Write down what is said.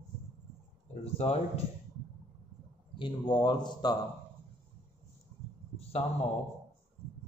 Result involves the sum of